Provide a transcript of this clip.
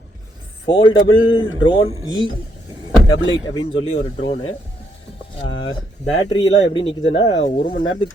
Foldable drone E88 அப்படின்னு சொல்லி ஒரு ட்ரோனு. பேட்டரியெல்லாம் எப்படி நிற்குதுன்னா ஒரு மணி நேரத்துக்கு.